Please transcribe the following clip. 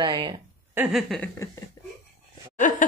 Aranha.